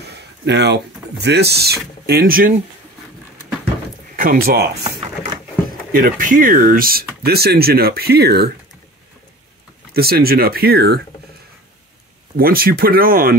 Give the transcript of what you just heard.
Now, this engine comes off. It appears this engine up here, once you put it on,